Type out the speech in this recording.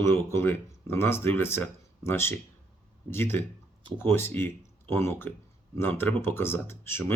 Коли на нас дивляться наші діти, у когось і онуки. Нам треба показати, що ми.